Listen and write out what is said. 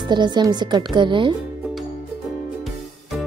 इस तरह से हम इसे कट कर रहे हैं।